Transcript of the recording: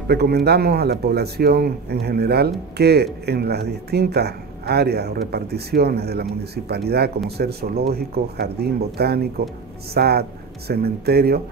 Recomendamos a la población en general que en las distintas áreas o reparticiones de la municipalidad, como ser zoológico, jardín botánico, SAT, cementerio,